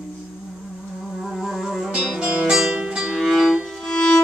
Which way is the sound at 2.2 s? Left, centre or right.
Centre.